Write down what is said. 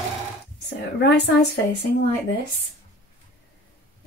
So right size facing like this.